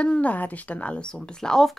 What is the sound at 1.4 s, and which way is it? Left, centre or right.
Speech, centre.